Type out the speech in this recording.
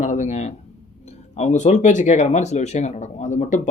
நல்லதுங்க. அவங்க சொல் பேச்சு கேட்குற மாதிரி சில விஷயங்கள் நடக்கும். அது மட்டும்.